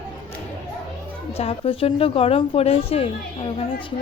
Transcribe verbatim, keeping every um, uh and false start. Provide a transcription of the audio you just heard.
যা প্রচণ্ড গরম পড়েছে, আর ওখানে ছিল।